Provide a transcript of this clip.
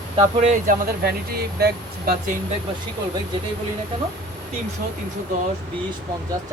তারপরে এই যে আমাদের ভ্যানিটি ব্যাগ বা চেইন ব্যাগ বা শিকল ব্যাগ যেটাই বলি না কেন, 300, 310, 20, 50।